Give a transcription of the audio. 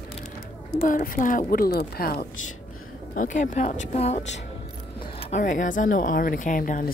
Butterfly with a little pouch. Okay, pouch, pouch. All right, guys, I know I already came down this.